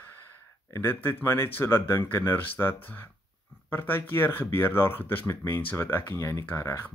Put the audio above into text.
En dit het my net so laat dink, kinders, dat partykeer gebeur daar goeters met mense wat ek en jy nie kan regmaak.